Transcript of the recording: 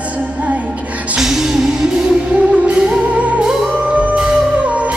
Like you.